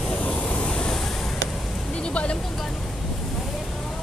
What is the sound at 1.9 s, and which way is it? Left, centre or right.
Vehicle, left.